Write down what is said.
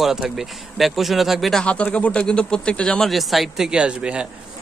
করা থাকবে, ব্যাক পোর্শনে থাকবে। এটা হাতার কাপড়টা কিন্তু প্রত্যেকটা জামার যে সাইড থেকে আসবে, হ্যাঁ।